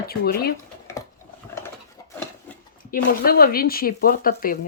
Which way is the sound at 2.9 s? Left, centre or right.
Left.